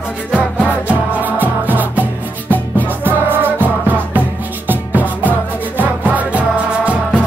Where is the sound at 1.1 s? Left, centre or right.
Right.